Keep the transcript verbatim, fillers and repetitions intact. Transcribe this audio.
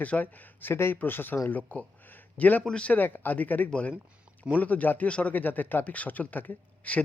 শেষ হয়, সেটাই প্রশাসনের লক্ষ্য। জেলা পুলিশের এক আধিকারিক বলেন, মূলত জাতীয় সড়কে যাতে ট্রাফিক সচল থাকে সে।